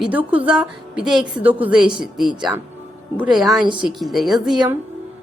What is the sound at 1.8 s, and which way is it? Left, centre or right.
Speech, right.